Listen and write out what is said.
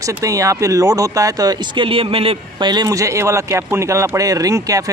सकते हैं यहाँ पे लोड होता है, तो इसके लिए मैंने पहले मुझे ये वाला कैप को निकालना पड़ेगा, रिंग कैप है।